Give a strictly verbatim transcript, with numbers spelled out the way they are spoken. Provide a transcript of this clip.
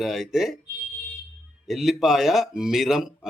అయితే ఎల్లిపాయ మిరం.